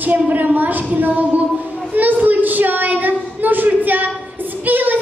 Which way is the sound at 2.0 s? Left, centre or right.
Right.